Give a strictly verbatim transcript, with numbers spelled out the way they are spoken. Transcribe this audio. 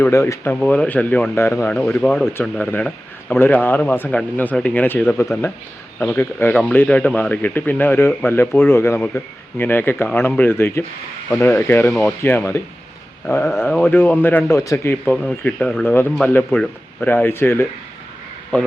ഇവിടെ ഇഷ്ടംപോലെ ശല്യം ഉണ്ടായിരുന്നതാണ്, ഒരുപാട് ഒച്ച ഉണ്ടായിരുന്നതാണ്. നമ്മളൊരു ആറ് മാസം കണ്ടിന്യൂസ് ആയിട്ട് ഇങ്ങനെ ചെയ്തപ്പോൾ തന്നെ നമുക്ക് കംപ്ലീറ്റ് ആയിട്ട് മാറി കിട്ടി. പിന്നെ ഒരു വല്ലപ്പോഴുമൊക്കെ നമുക്ക് ഇങ്ങനെയൊക്കെ കാണുമ്പോഴത്തേക്കും ഒന്ന് കയറി നോക്കിയാൽ മതി. ഒരു ഒന്ന് രണ്ട് ഒച്ചയ്ക്ക് ഇപ്പം നമുക്ക് കിട്ടാറുള്ളത്, അതും വല്ലപ്പോഴും ഒരാഴ്ചയിൽ.